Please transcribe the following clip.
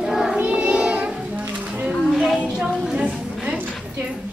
Jaune, 9, 1, 2.